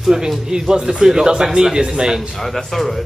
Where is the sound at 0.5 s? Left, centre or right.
Centre.